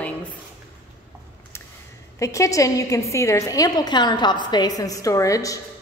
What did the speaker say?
The kitchen, you can see there's ample countertop space and storage.